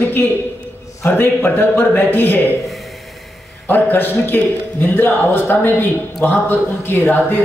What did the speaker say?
की हृदय पटल पर बैठी है और कृष्ण की निंद्रा अवस्था में भी वहां पर उनकी राधे।